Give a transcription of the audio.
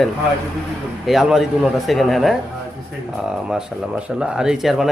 হ্যাঁ, এটা বিক্রি করব। এই আলমারি দুটোটা সেকেন্ড হ্যান্ড, হ্যাঁ? হ্যাঁ, এটা second। মাশাল্লাহ মাশাল্লাহ। আর এই চেয়ার বানাই।